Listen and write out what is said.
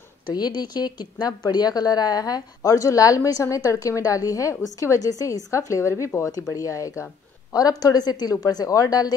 तो ये देखिए कितना बढ़िया कलर आया है और जो लाल मिर्च हमने तड़के में डाली है उसकी वजह से इसका फ्लेवर भी बहुत ही बढ़िया आएगा। और अब थोड़े से तिल ऊपर से और डाल दें।